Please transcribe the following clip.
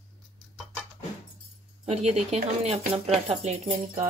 और ये देखें हमने अपना पराठा प्लेट में निकाल।